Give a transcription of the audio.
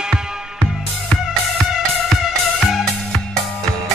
(no speech)